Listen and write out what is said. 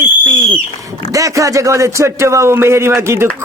Spin. দেখা যাক আমাদের ছোট্ট বাবু মেহেরিমা কিন্তু।